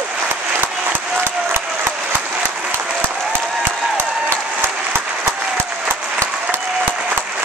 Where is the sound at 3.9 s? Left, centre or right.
Right.